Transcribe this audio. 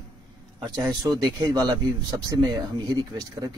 और चाहे शो देखे वाला भी, सबसे मैं हम यही रिक्वेस्ट करें कि।